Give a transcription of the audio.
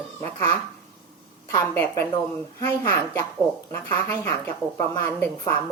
นะคะ ทำแบบประนมให้ห่างจากอกนะคะให้ห่างจากอกประมาณ1ฝ่า